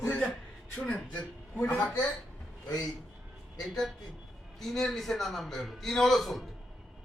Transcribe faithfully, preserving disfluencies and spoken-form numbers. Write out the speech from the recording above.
ওইটা শুনেন, যে ওইটা- আমাকে ওই এইটা তি- তিনের নিচে না নামলে হলো, তিন হলেও চলবে।